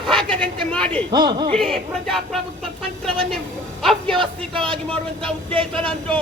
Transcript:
ಹಾಕದಂತೆ ಮಾಡಿ ಇಡೀ ಪ್ರಜಾಪ್ರಭುತ್ವ ತಂತ್ರವನ್ನೇ ಅವ್ಯವಸ್ಥಿತವಾಗಿ ಮಾಡುವಂತಹ ಉದ್ದೇಶ ನಂದು.